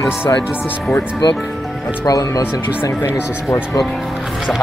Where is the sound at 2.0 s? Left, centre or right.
Left.